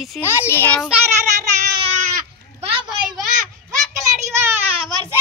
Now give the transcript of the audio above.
वाह भाई वाह, वाह खिलाड़ी वाह।